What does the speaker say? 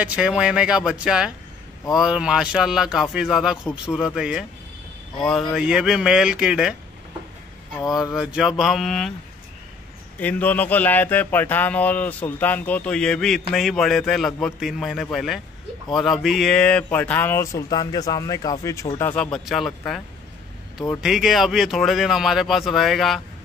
6 महीने का बच्चा है और माशाल्लाह काफ़ी ज़्यादा खूबसूरत है ये। और ये भी मेल किड है। और जब हम इन दोनों को लाए थे, पठान और सुल्तान को, तो ये भी इतने ही बड़े थे लगभग 3 महीने पहले। और अभी ये पठान और सुल्तान के सामने काफ़ी छोटा सा बच्चा लगता है। तो ठीक है, अभी ये थोड़े दिन हमारे पास रहेगा।